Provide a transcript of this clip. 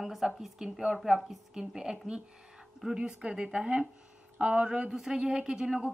Fungus आपकी skin पे और फिर आपकी स्किन पे एक्नी प्रोड्यूस कर देता है। और दूसरा ये है कि जिन लोगों